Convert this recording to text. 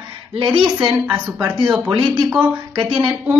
Le dicen a su partido político que tienen un